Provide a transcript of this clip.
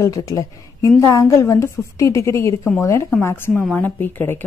இருக்குல்ல, இந்த ஆங்கிள் வந்து 50 டிகிரி இருக்கும் போது எனக்கு மேக்ஸிமமான பீக் கிடைக்கும்.